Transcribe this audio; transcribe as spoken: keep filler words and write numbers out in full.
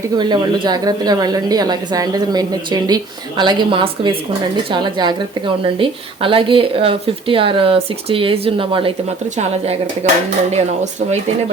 బయటికి వెళ్ళే వాళ్ళు జాగ్రత్తగా వెళ్ళండి. అలాగే శానిటైజర్ మెయింటైన్ చేయండి. అలాగే మాస్క్ వేసుకోండి. చాలా జాగ్రత్తగా ఉండండి. అలాగే fifty are sixty age ఉన్న వాళ్ళైతే మాత్రం చాలా జాగ్రత్తగా ఉండండి. అని అవసరం అయితేనే.